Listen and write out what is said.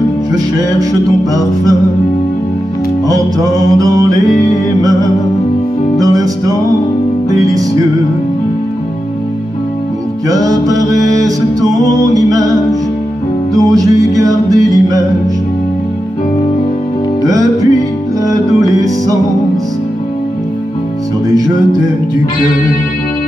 Je cherche ton parfum en tendant les mains dans l'instant délicieux, pour qu'apparaisse ton image dont j'ai gardé l'image depuis l'adolescence, sur des je t'aime du cœur.